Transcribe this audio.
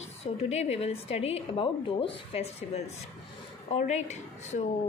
So today we will study about those festivals. Alright, so